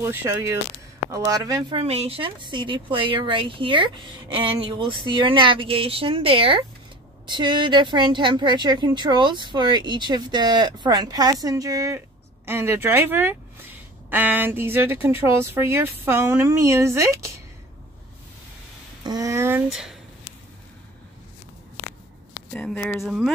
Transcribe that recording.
Will show you a lot of information. CD player right here, and you will see your navigation there. Two different temperature controls for each of the front passenger and the driver. And these are the controls for your phone and music. And then there's a